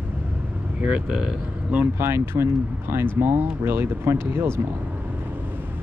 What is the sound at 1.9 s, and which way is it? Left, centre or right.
Speech, right.